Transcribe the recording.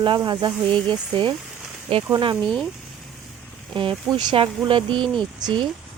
ভাজা হয়ে গেছে। এখন আমি পুঁই শাকগুলো দিয়ে নিচ্ছি।